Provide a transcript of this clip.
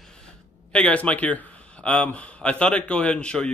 Hey guys, Mike here. I thought I'd go ahead and show you